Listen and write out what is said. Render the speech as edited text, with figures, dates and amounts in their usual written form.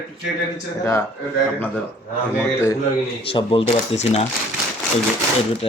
এটা আপনাদের এই মুহূর্তে সব বলতে পারতেছি না। এই যে এর ভিতরে।